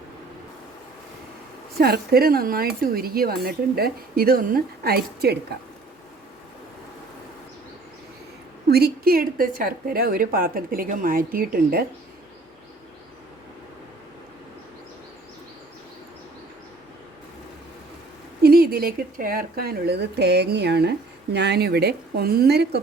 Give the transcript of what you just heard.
ശർക്കര നന്നായിട്ട് ഉരുകി വന്നിട്ടുണ്ട്. ഇതൊന്ന് അരിച്ചെടുക്കാം. ഉരുക്കിയെടുത്ത ശർക്കര ഒരു പാത്രത്തിലേക്ക് മാറ്റിയിട്ടുണ്ട്. ഇനി ഇതിലേക്ക് ചേർക്കാനുള്ളത് തേങ്ങയാണ്. ഞാനിവിടെ 1.5 കപ്പ്.